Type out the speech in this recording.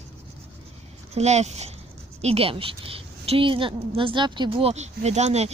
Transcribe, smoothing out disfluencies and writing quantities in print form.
Lew i gęś. Czyli na zdrapki było wydane.